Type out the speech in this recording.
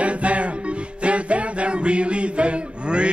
They're there, they're there, they're really there.